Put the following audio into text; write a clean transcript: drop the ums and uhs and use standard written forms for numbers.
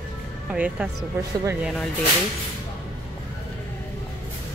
Hoy está súper, súper lleno el Dilly's.